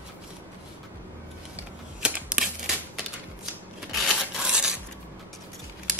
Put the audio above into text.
(no speech)